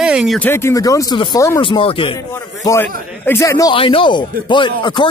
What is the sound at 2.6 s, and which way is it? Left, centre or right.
A man's voice, centre.